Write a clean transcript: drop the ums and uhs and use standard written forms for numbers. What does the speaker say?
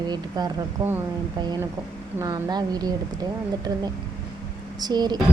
வீட்டுக்காரருக்கும் என் பையனுக்கும். நான் தான் வீடியோ எடுத்துகிட்டே வந்துட்டு இருந்தேன். சரி.